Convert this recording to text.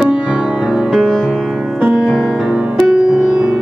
(no speech)